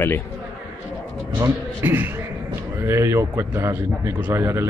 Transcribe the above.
Peliin? No, ei joukkue tähän siis niin kuin sai.